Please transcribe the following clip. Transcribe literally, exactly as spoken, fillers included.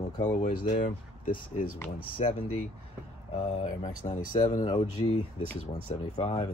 Colorways there. This is one seventy. Uh, Air Max ninety-seven and O G. This is one seventy-five.